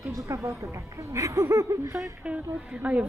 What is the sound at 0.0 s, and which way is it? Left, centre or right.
Speech, right.